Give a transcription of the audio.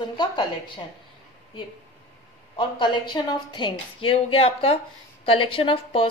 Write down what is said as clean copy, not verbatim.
का कलेक्शन ये, और collection of things, ये हो गया आपका कलेक्शन ऑफ।